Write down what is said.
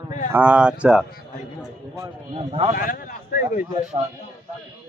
আচ্ছা।